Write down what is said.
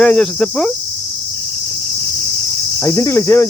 ఏం చేసావు చెప్పు? 5ంటికి లేచి ఏమేం?